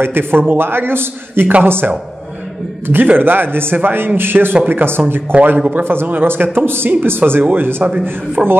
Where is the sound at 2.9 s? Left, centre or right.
Right.